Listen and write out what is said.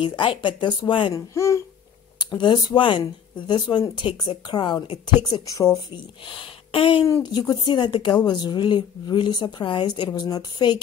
But this one, this one takes a crown. It takes a trophy. And you could see that the girl was really, really surprised. It was not fake.